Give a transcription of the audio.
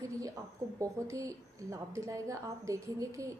फिर ये आपको बहुत ही लाभ दिलाएगा। आप देखेंगे कि।